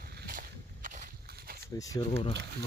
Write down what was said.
Це Сірора.